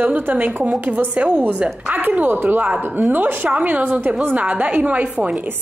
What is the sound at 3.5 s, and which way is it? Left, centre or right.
A woman's voice, right.